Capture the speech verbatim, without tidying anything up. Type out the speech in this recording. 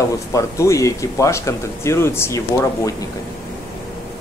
В порту и экипаж контактируют с его работниками.